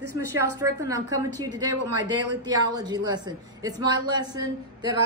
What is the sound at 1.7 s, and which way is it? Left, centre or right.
Speech, right.